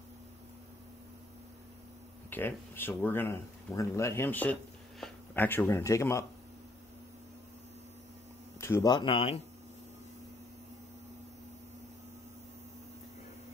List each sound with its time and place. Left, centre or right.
2.2 s speech: centre
8.5 s speech: centre